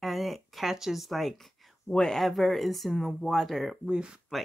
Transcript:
and it catches like whatever is in the water. We've